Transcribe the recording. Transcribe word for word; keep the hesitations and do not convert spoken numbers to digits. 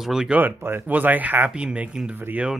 Was really good, but was I happy making the video?